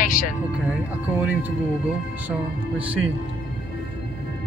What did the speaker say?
Okay, according to Google, so we see.